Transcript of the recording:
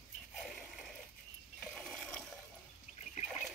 (no speech)